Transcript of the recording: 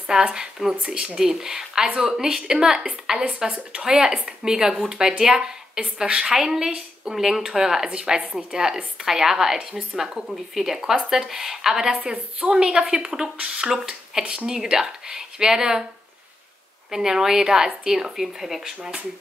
Da ist, benutze ich den. Also nicht immer ist alles, was teuer ist, mega gut, weil der ist wahrscheinlich um Längen teurer. Also ich weiß es nicht, der ist 3 Jahre alt. Ich müsste mal gucken, wie viel der kostet. Aber dass der so mega viel Produkt schluckt, hätte ich nie gedacht. Ich werde, wenn der neue da ist, den auf jeden Fall wegschmeißen.